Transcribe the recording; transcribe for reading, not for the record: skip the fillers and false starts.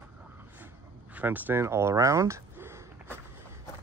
Fenced in all around.